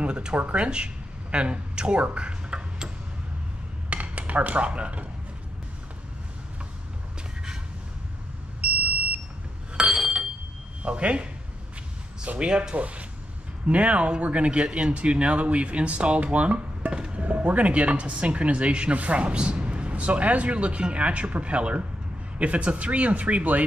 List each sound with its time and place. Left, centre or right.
0.0 s speech: right
2.1 s tick-tock: right
3.9 s dishes: right
4.3 s speech: right
8.5 s smoke detector: right
9.8 s a sound: centre
10.8 s speech: right
12.4 s speech: right
12.7 s speech: right
17.2 s speech: right